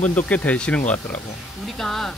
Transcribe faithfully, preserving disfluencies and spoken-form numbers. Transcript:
분도 꽤 되시는 것 같더라고. 우리가.